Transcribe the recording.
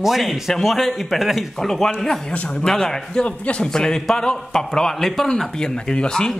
Muere. Sí, se muere y perdéis, con lo cual... Es gracioso, ¿eh? No, yo siempre le disparo para probar. Le disparo en una pierna, que digo así.